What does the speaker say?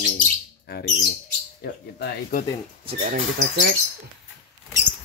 Hari ini. Yuk kita ikutin. Sekarang kita cek.